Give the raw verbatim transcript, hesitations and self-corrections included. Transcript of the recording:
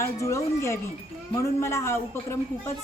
जुळवून घ्यावी म्हणून मला हा उपक्रम खूपच.